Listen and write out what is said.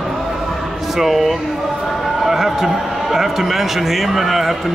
So I have to mention him, and I have to